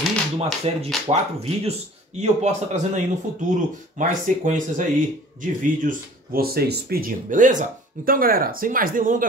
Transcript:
Vídeo de uma série de 4 vídeos e eu posso estar trazendo aí no futuro mais sequências aí de vídeos vocês pedindo, beleza? Então, galera, sem mais delongas,